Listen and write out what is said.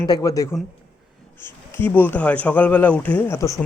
একবার দেখুন, কি বলতে হয়, সকালবেলা উঠে এত সুন্দর।